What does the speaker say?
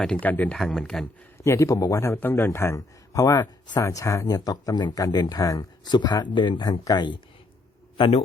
มายถึงการเดินทางเหมือนกัน เนี่ยที่ผมบอกว่าถ้าต้องเดินทาง เพราะว่าสาชะเนี่ยตกตำแหน่งการเดินทาง สุภะเดินทางไกล ตนุ